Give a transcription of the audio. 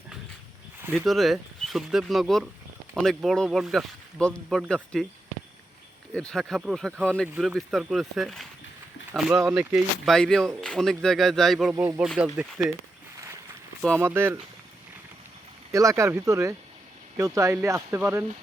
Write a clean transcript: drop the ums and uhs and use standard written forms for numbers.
ভিতরে সুখদেবনগর অনেক বড় বটগাছটি, এর শাখা প্রশাখা অনেক দূরে বিস্তার করেছে। আমরা অনেকেই বাইরে অনেক জায়গায় যাই বড় বড় বটগাছ দেখতে। তো আমাদের এলাকার ভিতরে কেউ চাইলে আসতে পারেন।